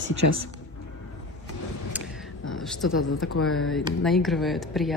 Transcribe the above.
Сейчас что-то такое наигрывает приятное.